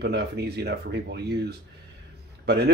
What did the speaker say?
Enough and easy enough for people to use. But